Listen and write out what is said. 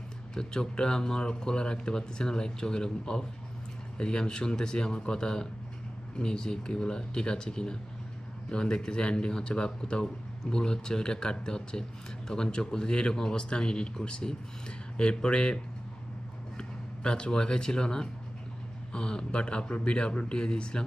তো চোখটা আমার খোলা রাখতে পারতেছি না, লাইক চোখ এরকম অফ। এদিকে আমি শুনতেছি আমার কথা, মিউজিক এগুলা ঠিক আছে কি না। যখন দেখতেছি এন্ডিং হচ্ছে বা কোথাও ভুল হচ্ছে, ওইটা কাটতে হচ্ছে, তখন চোখ খুলতেছি। এরকম অবস্থা আমি এডিট করছি। এরপরে রাত্রে ওয়াইফাই ছিল না, but video upload দিয়ে দিয়েছিলাম।